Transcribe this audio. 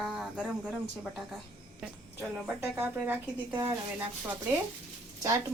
ગરમ ગરમ છે બટાકા. ચલો, બટાકા આપણે રાખી દીધા. હવે નાખશું આપણે ચાટ.